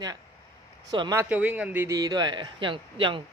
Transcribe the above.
เนี่ย ส่วนมากจะวิ่งกันดีๆด้วย อย่าง